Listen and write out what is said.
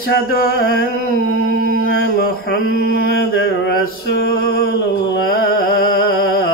أشهد أن محمد رسول الله.